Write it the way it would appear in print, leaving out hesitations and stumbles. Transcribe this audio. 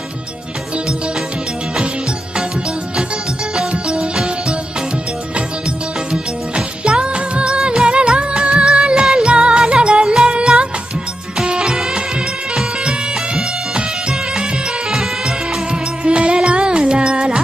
La la la la la la la la la. La la la la.